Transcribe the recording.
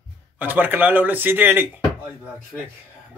تبارك الله على ولاد سيدي علي. الله يبارك فيك.